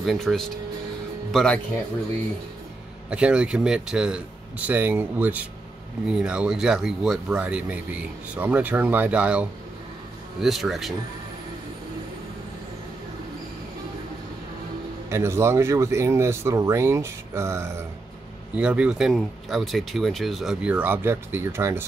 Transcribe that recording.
Interest, but I can't really commit to saying which, you know, exactly what variety it may be. So I'm going to turn my dial this direction. And as long as you're within this little range, you got to be within, I would say, 2 inches of your object that you're trying to